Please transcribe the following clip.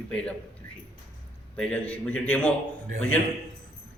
पहिल्या दिवशी म्हणजे डेमो म्हणजे.